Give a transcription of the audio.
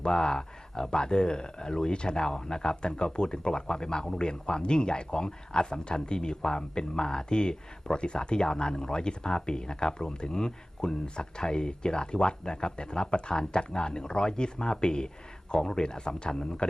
ว่า Brother หลุยส์ชาแนลนะครับท่านก็พูดถึงประวัติความเป็นมาของโรงเรียนความยิ่งใหญ่ของอัสสัมชัญที่มีความเป็นมาที่ประวัติศาสตร์ที่ยาวนาน 125 ปีนะครับรวมถึงคุณศักดิ์ชัยจิราธิวัฒน์นะครับแต่ฐานะประธานจัดงาน 125 ปี ของโรงเรียนอัสสัมชัญนั้นก็